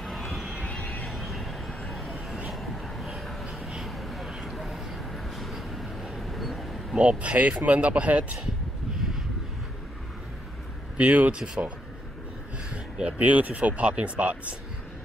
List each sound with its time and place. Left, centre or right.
0.0 s a sound: centre
0.7 s vehicle: left
1.0 s vehicle: centre
1.9 s a sound: centre
2.5 s vehicle: centre
3.4 s a sound: centre
4.3 s vehicle: centre
7.0 s speech: right
11.0 s speech: right
11.3 s speech: centre
12.6 s speech: right